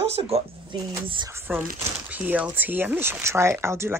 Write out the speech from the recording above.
I also got these from PLT. I'm gonna try it. I'll do like